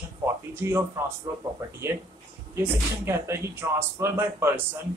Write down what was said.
43 of Transfer of Property Act. ये section कहता है कि transfer by person.